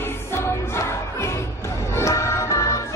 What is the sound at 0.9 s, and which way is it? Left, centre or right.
Crowd, left.